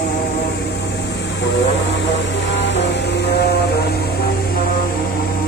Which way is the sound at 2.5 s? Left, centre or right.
Left.